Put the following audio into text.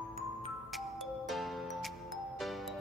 (no speech)